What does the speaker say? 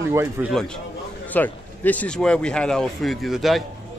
Waiting for his lunch. So this is where we had our food the other day.